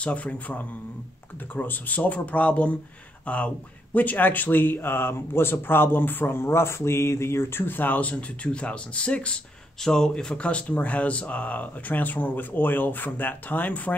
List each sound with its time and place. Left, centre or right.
0.0 s a man's voice: left
9.8 s speech: centre
10.4 s speech: left